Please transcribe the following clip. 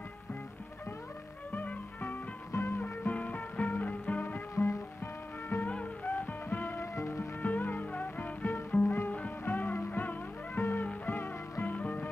(no speech)